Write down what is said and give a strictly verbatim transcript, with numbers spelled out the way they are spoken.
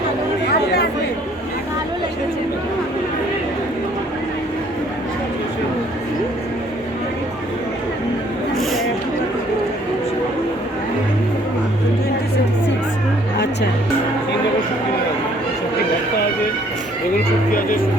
ভালো লেগেছে। আচ্ছা। তিন রকম শুটকি আছে, শুটকি ভর্তা আছে, বেগুন শুটকি আছে।